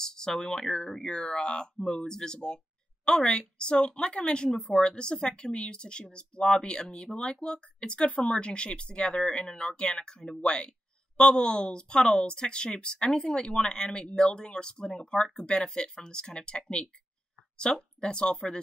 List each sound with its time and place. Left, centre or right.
0.0 s speech: centre